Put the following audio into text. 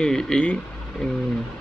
Y